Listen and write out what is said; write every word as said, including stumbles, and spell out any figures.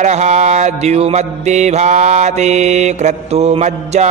द्युमद्विभाति क्रतुमज्ज।